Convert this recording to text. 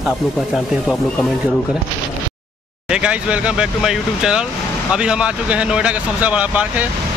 आप लोग पहचानते हैं तो आप लोग कमेंट जरूर करें। Hey guys, welcome back to my YouTube channel. अभी हम आ चुके हैं नोएडा का सबसे बड़ा पार्क है।